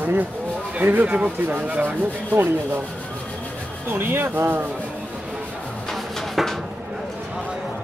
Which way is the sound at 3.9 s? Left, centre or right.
Right.